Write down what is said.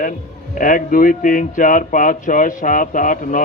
1 2 3 4 5 6 7 8 9।